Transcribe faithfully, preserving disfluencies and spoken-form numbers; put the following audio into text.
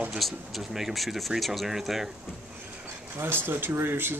Just, just make them shoot the free throws, earn it there. Last uh, two regular season.